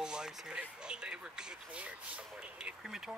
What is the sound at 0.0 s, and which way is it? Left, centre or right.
Speech, centre.